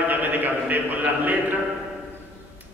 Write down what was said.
Ya me decanté por las letras.